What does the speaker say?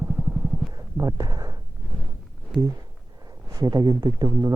But সেটা কিন্তু একটু অন্যরকম।